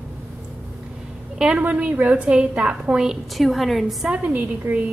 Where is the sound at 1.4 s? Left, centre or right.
Centre.